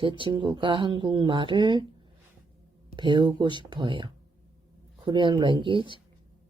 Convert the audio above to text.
제 친구가 한국말을 배우고 싶어해요. Korean language.